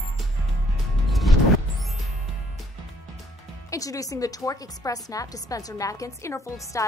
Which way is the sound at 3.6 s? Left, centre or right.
Left.